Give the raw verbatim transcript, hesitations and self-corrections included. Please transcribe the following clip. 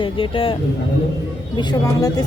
যেটা বিশ্ব বাংলাতে।